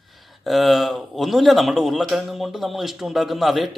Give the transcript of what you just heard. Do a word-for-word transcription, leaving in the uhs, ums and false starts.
ഏഹ് ഒന്നുമില്ല, നമ്മുടെ ഉരുളക്കിഴങ്ങും കൊണ്ട് നമ്മൾ ഇഷ്ടം ഉണ്ടാക്കുന്ന അതേ.